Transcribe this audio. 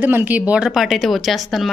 మనకి border part అయితే వచ్చేస్తుంది.